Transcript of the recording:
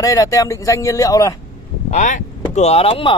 Đây là tem định danh nhiên liệu này. Đấy, cửa đóng mở.